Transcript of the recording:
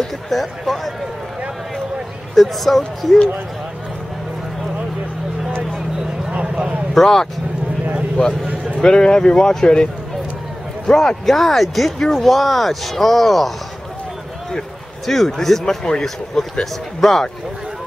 Look at that butt. It's so cute. Brock. What? You better have your watch ready. Brock, God, get your watch. Oh. Dude, this is much more useful. Look at this. Brock.